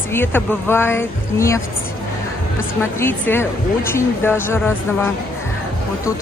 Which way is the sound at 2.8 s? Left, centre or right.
Centre.